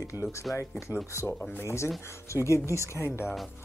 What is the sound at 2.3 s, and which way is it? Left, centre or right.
Speech, left.